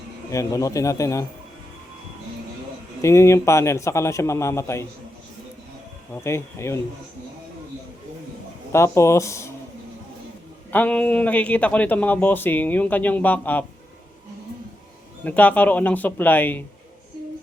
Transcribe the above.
Ayan, bunutin natin ha. Tingnan yung panel, saka lang siya mamamatay. Okay, ayun. Tapos, ang nakikita ko dito mga bossing, yung kanyang backup, nagkakaroon ng supply.